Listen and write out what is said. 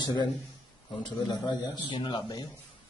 Se ven, aún se ven las rayas. Yo no las veo.